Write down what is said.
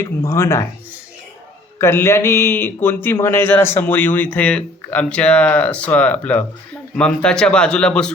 एक म्हण आहे कल्याणी, कोणती म्हण आहे? जरा समोर येऊन इथे आमच्या आपलं ममताच्या बाजूला बसून.